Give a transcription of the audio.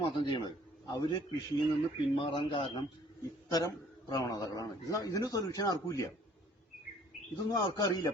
മാത്രം ചെയ്യണത്. അവര് കൃഷിയിൽ നിന്ന് പിന്മാറാൻ കാരണം ഇത്തരം പ്രവണതകളാണ്. ഇതിന് സൊല്യൂഷൻ ആർക്കുമില്ല, ഇതൊന്നും ആർക്കും അറിയില്ല.